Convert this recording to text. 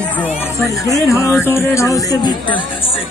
Sorry, green house और red house के बीच।